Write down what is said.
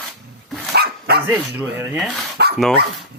Та й зич другий, ні? Ну.